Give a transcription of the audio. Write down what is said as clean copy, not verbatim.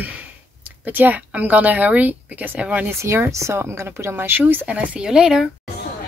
But yeah, I'm gonna hurry because everyone is here, so I'm gonna put on my shoes and I see you later.